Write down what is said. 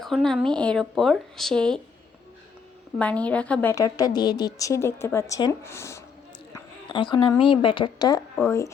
এখন আমি এর ওপর সেই বানিয়ে রাখা ব্যাটারটা দিয়ে দিচ্ছি, দেখতে পাচ্ছেন। এখন আমি এই ব্যাটারটা ওই